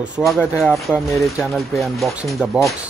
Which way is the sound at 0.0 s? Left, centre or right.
Centre.